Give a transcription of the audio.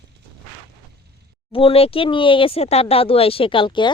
বোনেকে নিয়ে গেছে তার দাদু এসে কালকে।